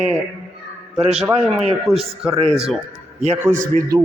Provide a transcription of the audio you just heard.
Переживаємо якусь кризу, якусь біду.